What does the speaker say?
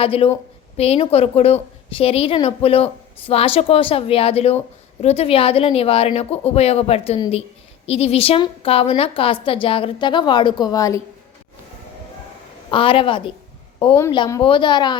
వ్యాధులు, పేను కొరుకుడు, శరీర నొప్పులు, శ్వాసకోశ వ్యాధులు, ఋతువ్యాధుల నివారణకు ఉపయోగపడుతుంది. ఇది విషం కావున కాస్త జాగ్రత్తగా వాడుకోవాలి. ఆరవది ఓం లంబోదరాయ.